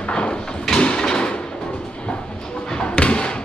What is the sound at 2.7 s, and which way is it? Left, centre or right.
Basketball bounce, left.